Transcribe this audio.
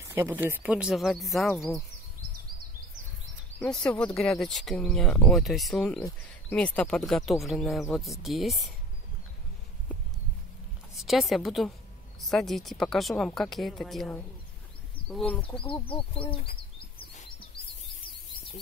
Я буду использовать золу. Ну все, вот грядочки у меня. Ой, то есть место подготовленное вот здесь. Сейчас я буду садить и покажу вам, как я это делаю. Лунку глубокую.